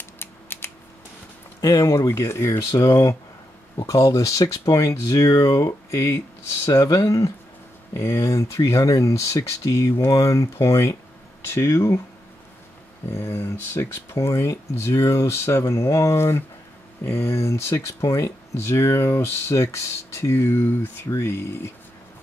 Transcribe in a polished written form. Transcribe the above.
And what do we get here? So we'll call this 6.087 and 361.2 and 6.071 and 6.0623.